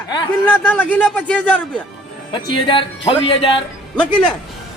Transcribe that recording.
કિલ્લા લખી લે 25,000 રૂપિયા. 25,000, 26,000. લખી લે.